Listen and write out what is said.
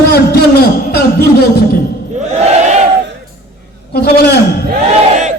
হওয়ার জন্য তার দুর্বল থাকে। কথা বলেন।